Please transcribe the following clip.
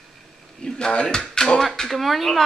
You got it. Good morning,